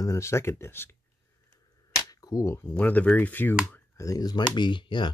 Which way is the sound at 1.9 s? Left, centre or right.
Left.